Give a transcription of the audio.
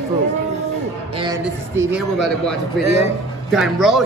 Food. And this is Steve here. We're about to watch a video. Time roll.